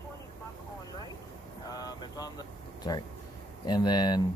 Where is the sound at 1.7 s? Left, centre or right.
Centre.